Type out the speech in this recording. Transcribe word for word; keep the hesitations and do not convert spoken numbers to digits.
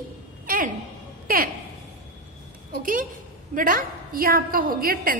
N ten. Okay बेटा, ये आपका हो गया टेन।